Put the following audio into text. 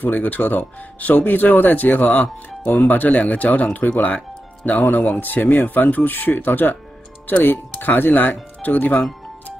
了一个车头，手臂最后再结合啊，我们把这两个脚掌推过来，然后呢往前面翻出去，到这儿，这里卡进来，这个地方。